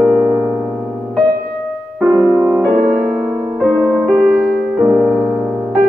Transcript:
(no speech)